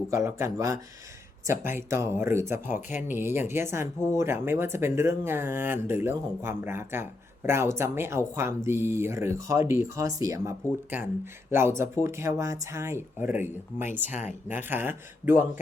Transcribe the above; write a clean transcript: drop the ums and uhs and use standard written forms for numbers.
กันแล้วกันว่า จะไปต่อหรือจะพอแค่นี้อย่างที่อาจารย์พูดอะไม่ว่าจะเป็นเรื่องงานหรือเรื่องของความรักอะเราจะไม่เอาความดีหรือข้อดีข้อเสียมาพูดกัน เราจะพูดแค่ว่าใช่หรือไม่ใช่นะคะ ดวง